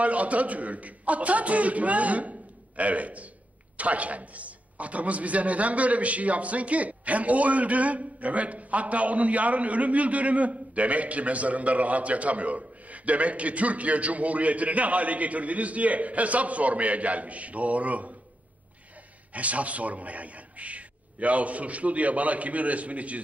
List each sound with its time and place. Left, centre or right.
0.0 s a man's voice: right
19.3 s a man's voice: right